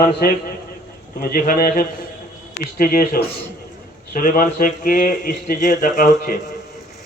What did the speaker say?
শেখ, তুমি যেখানে আছো স্টেজে এসো। সুলেমান শেখকে স্টেজে ডাকা হচ্ছে।